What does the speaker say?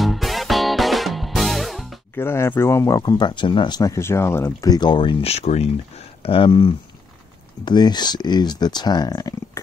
G'day everyone, welcome back to Nuttsnackers Yard and a big orange screen. This is the tank.